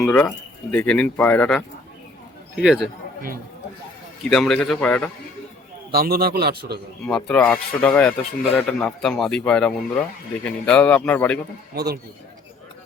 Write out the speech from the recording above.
বন্ধুরা দেখে নিন পায়রাটা, ঠিক আছে? কি দাম রেখেছো পায়রাটা? দাম তো না করলে 800 টাকা। মাত্র 800 টাকা এত সুন্দর একটা নাপ্তা মাদি পায়রা বন্ধুরা দেখে নিন। দাদা আপনার বাড়ি কোথায়? মদনপুর।